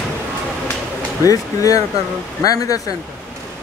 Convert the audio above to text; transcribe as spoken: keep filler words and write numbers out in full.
Please clear कर लो ma'am, इधर centre.